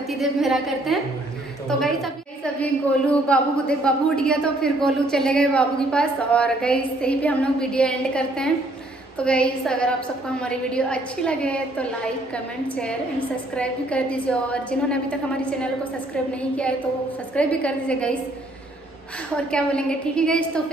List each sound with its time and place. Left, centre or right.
0.2 s a woman's voice: centre
13.6 s a woman's voice: centre
17.4 s a woman's voice: centre
19.5 s a woman's voice: centre